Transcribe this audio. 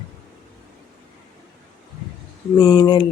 മീനെല്ലാം.